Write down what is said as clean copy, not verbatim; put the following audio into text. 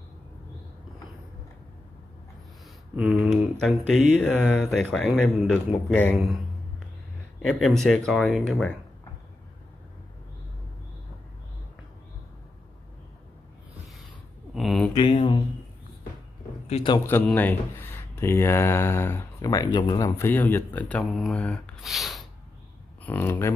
Đăng ký tài khoản đây mình được 1000 FMC coin các bạn. Cái token này thì các bạn dùng để làm phí giao dịch ở trong cái.